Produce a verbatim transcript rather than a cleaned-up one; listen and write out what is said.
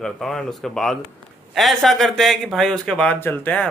करता हूँ एंड उसके बाद ऐसा करते हैं कि भाई उसके बाद चलते हैं।